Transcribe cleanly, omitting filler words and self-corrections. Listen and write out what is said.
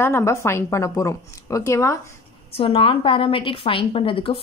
நம்ம ஃபைண்ட் பண்ண போகிறோம். ஓகேவா? ஸோ நான் பேராமெட்ரிக் ஃபைண்ட் பண்ணுறதுக்கு.